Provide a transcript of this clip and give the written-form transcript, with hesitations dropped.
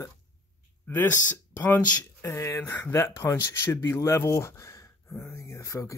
This punch and that punch should be level. Get a focus.